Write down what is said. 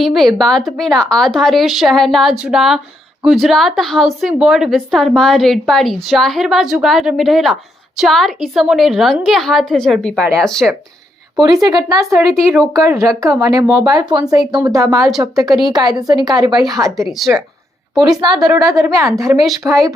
ટીમે બાતમીના આધારે શહેરના જૂના ગુજરાત હાઉસિંગ બોર્ડ વિસ્તારમાં રેડ પાડી જાહેરમાં જુગાર રમી રહેલા ચાર ઈસમોને રંગે હાથે ઝડપી પાડ્યા છે. પોલીસે ઘટના સ્થળેથી રોકડ રકમ અને મોબાઈલ ફોન સહિતનો મુદ્દામાલ જપ્ત કરી કાયદેસરની કાર્યવાહી હાથ ધરી છે. પોલીસના દરોડા દરમિયાન ધર્મેશભાઈ